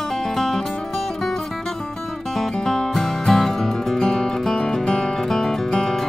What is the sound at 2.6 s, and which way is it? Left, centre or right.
Music, centre.